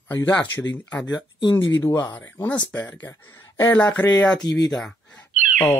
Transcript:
Aiutarci ad individuare un Asperger è la creatività.